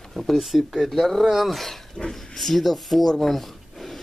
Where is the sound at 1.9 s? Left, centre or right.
Centre.